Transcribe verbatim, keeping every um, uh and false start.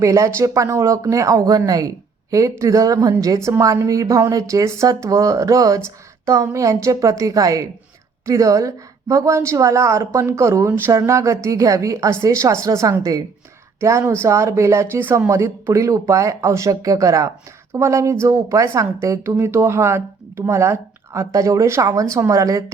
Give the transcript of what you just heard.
बेलाचे पान ओळखणे अवघड नाही. हे त्रिदल म्हणजेच मानवी भावनेचे सत्व, रज, तम यांचे प्रतीक आहे. त्रिदल भगवान शिवाला अर्पण करून शरणागती घ्यावी असे शास्त्र सांगते. त्यानुसार बेलाची संबंधित पुढील उपाय आवश्यक करा. तुम्हाला मी जो उपाय सांगते, तुम्ही तो हा तुम्हाला आता जेवढे श्रावण सोमवार आले.